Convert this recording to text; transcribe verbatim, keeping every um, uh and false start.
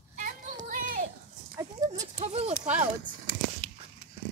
Emily! I think it's covered with clouds.